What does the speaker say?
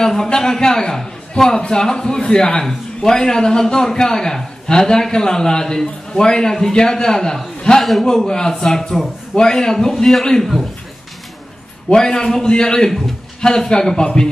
Habdhaqankaaga ku habtaa habkuu fiican, waa inaad haldoorkaaga haadaan ka laalaadin, waa inaad higaadaada ha'da wowga aad saarto, waa inaan huqdiyo ciilku hadafkaaga baabi'in.